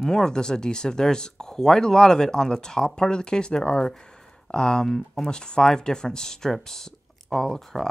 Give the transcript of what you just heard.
More of this adhesive. There's quite a lot of it on the top part of the case. There are almost 5 different strips all across.